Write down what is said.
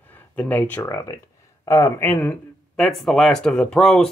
the nature of it. And that's the last of the pros.